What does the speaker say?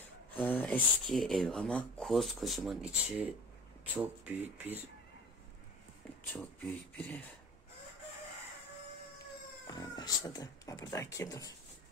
Ha, eski ev ama koskocaman, içi çok büyük bir ev. Aha, başladı. Ha, buradaki dur.